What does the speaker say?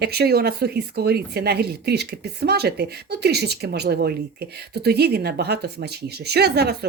Якщо його на сухій сковорідці на гриль трішки підсмажити, ну трішечки, можливо, олійки, то тоді він набагато смачніший. Що я зараз роблю?